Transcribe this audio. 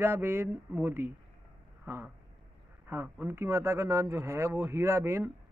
हीराबेन मोदी। हाँ हाँ, उनकी माता का नाम जो है वो हीराबेन